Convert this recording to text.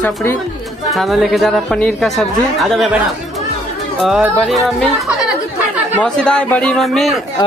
छपरी खाना लेके जा रहा है, पनीर का सब्जी। और बड़ी मम्मी, मौसी दाई, बड़ी मम्मी।